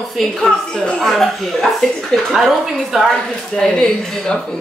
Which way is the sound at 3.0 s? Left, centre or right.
Centre.